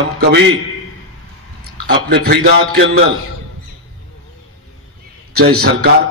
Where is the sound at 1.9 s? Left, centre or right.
Right.